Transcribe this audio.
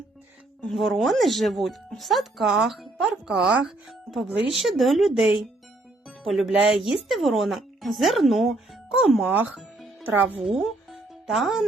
Ворони живуть в садках, парках, поближче до людей. Полюбляє їсти ворона зерно, комах, траву та